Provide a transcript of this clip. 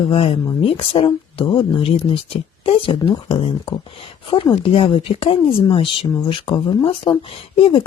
Збиваємо міксером до однорідності, десь одну хвилинку. Форму для випікання змащуємо вершковим маслом і